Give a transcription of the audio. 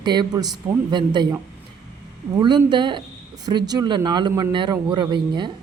Table spoon வெந்தயம். உளுந்த ஃப்ரிட்ஜுள்ள 4 மணி நேரம் ஊற வைங்க.